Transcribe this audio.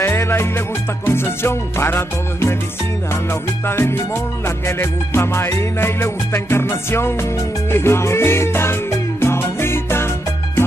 Y le gusta Concepción, para todo es medicina, la hojita de limón, la que le gusta Maína y le gusta Encarnación. La hojita, la hojita.